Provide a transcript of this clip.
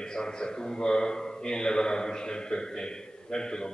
Zantze Tunggal, én legalábbis nem tudom.